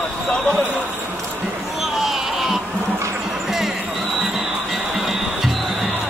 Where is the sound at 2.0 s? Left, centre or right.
Centre.